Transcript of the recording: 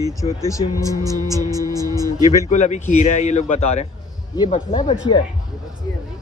छोटे से ये बिल्कुल अभी खीर है, ये लोग बता रहे हैं। ये बछड़ा है बछिया है?